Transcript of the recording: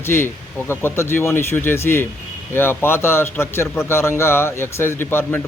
ఒక కొత్త జీవోని ఇష్యూ చేసి పాత స్ట్రక్చర్ ప్రకారంగా ఎక్సైజ్ డిపార్ట్మెంట్.